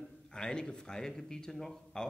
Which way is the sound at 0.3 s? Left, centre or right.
Centre.